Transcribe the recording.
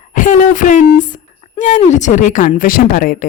Hello friends, ഞാനൊരു ചെറിയ confession പറയട്ടെ.